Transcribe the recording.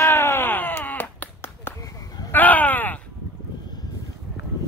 Ah!